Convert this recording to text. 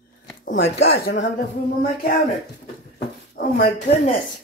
Oh my gosh, I don't have enough room on my counter. Oh my goodness.